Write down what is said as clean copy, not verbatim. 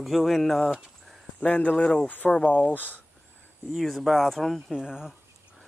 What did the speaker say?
Go and let the little furballs use the bathroom, you know.